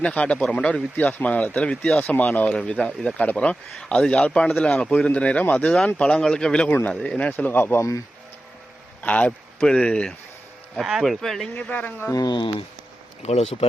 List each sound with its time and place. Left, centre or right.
0.0 s a man's voice: centre
2.0 s a man's voice: left
9.0 s a man's voice: centre
10.8 s speech: centre
11.5 s speech: centre
12.1 s speech: left